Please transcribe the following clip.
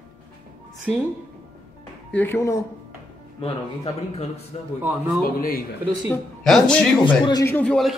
Sim. E aqui um não. Mano, alguém tá brincando com esse bagulho. Ó, não. Esse bagulho aí, velho. Cadê o sim? É antigo, velho. A gente não viu, olha aqui.